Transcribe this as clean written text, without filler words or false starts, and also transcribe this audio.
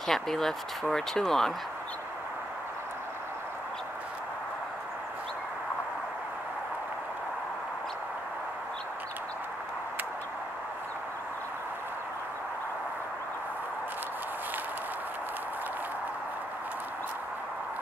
Can't be left for too long.